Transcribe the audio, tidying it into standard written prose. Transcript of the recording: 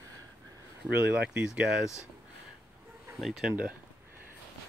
Really like these guys. They tend to